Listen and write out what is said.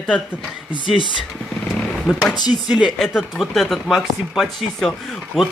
Этот здесь мы почистили, этот вот этот Максим почистил. Вот.